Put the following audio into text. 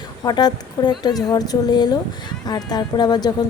হঠাৎ করে একটা ঝড় চলে এলো, আর তারপরে আবার যখন